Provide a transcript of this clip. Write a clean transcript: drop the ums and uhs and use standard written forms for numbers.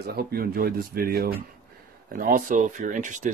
I hope you enjoyed this video, and also if you're interested